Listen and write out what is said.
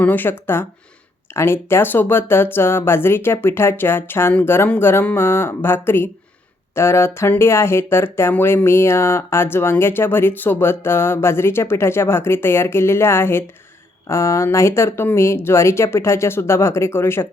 म्हणू शकता. आणि त्यासोबतच बाजरीच्या पिठाच्या छान गरम गरम भाकरी. तर थंडी आहे तर त्यामुळे मी आज वांग्याच्या भरीतसोबत बाजरीच्या पिठाच्या भाकरी तयार केलेल्या आहेत. नाहीतर तुम्ही ज्वारीच्या पिठाच्यासुद्धा भाकरी करू शकता.